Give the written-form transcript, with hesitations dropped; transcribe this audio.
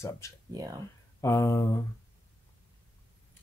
Subject. Yeah.